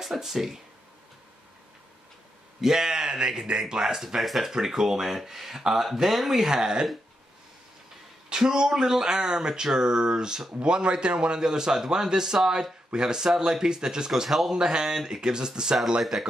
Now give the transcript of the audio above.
Let's see. Yeah, they can take BlastFX. That's pretty cool, man. Then we had two little armatures, one right there and one on the other side. The one on this side, we have a satellite piece that just goes held in the hand. It gives us the satellite that